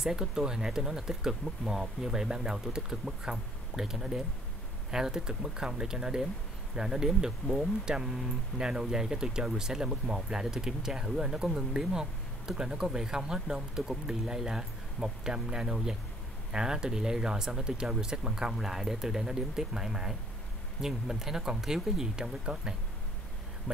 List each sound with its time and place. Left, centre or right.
0.0 s speech: centre